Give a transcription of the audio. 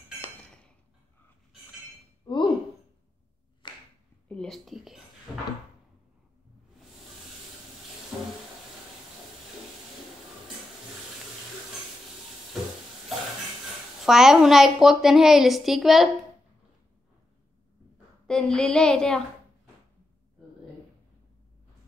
Elastik. Freja, hun har ikke brugt den her elastik, vel? Den lille der. Det ved jeg ikke.